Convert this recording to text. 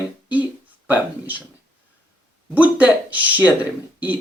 І впевненішими. Будьте щедрими і